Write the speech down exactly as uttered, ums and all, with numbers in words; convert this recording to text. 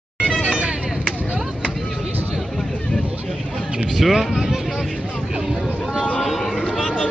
И все?